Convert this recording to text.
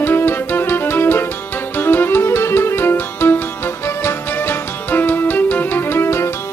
(no speech)